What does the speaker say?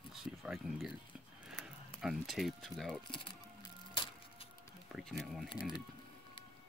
Let's see if I can get it untaped without breaking it one-handed.